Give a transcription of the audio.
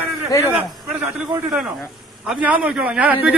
ഇവിടെ shuttle court ഇടാനോ? അത് ഞാൻ നോക്കിക്കോളാം. ഞാൻ.